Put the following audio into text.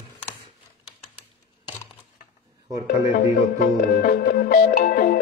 Jorge les digo tú.